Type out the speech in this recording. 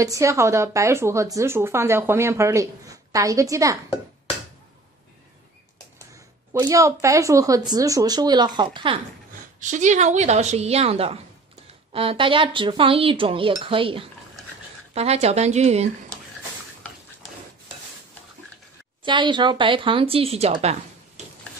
切好的白薯和紫薯放在和面盆里，打一个鸡蛋。我要白薯和紫薯是为了好看，实际上味道是一样的。大家只放一种也可以，把它搅拌均匀，加一勺白糖继续搅拌。